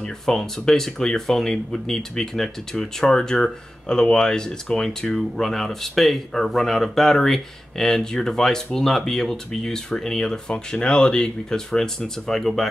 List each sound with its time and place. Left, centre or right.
0.0 s speech: centre